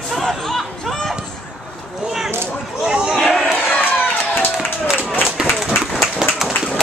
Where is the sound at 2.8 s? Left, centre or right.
Centre.